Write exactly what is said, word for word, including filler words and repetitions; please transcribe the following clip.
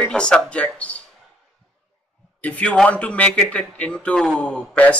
Subjects. If you want to make it into passive.